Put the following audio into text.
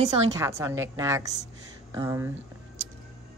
Selling cats on Niknax.